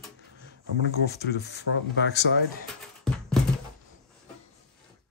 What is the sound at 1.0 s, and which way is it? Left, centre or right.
Speech, left.